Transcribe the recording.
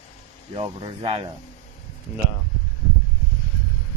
E o vrăjeală. Da.